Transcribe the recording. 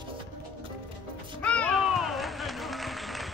Whoa, okay, no.